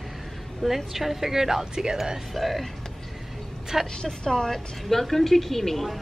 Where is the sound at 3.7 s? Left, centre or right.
Centre.